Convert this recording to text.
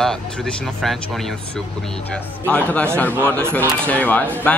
Traditional French onion soup, bunu yiyeceğiz. Arkadaşlar, bu arada şöyle bir şey var. Ben